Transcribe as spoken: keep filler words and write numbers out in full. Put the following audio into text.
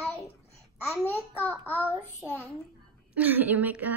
I, I make an ocean. You make a